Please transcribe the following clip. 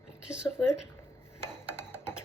2-0.